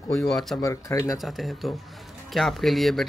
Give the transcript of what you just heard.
कोई वॉच अगर ख़रीदना चाहते हैं तो क्या आपके लिए बेटर।